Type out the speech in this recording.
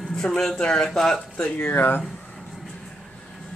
For a minute there, I thought that your